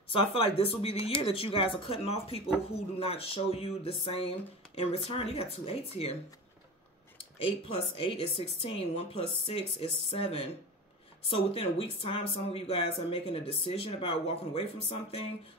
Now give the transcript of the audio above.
So I feel like this will be the year that you guys are cutting off people who do not show you the same in return. You got 2 8s here. 8 plus 8 is 16. 1 plus 6 is 7. So within a week's time, some of you guys are making a decision about walking away from something.